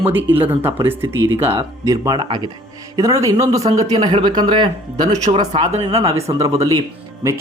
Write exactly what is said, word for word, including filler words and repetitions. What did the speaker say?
ನೆಮ್ಮದಿ ಇಲ್ಲದಂಥ ಪರಿಸ್ಥಿತಿ ಇದೀಗ ನಿರ್ಮಾಣ ಆಗಿದೆ. ಇದರ ನಡುವೆ ಇನ್ನೊಂದು ಸಂಗತಿಯನ್ನು ಹೇಳಬೇಕಂದ್ರೆ, ಧನುಷ್ ಅವರ ಸಾಧನೆಯನ್ನ ನಾವು ಈ ಸಂದರ್ಭದಲ್ಲಿ.